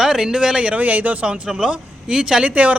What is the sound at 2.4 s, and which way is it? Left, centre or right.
Speech, right.